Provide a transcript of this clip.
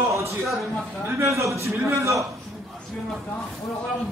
그렇지. 밀면서, 그렇지, 밀면서.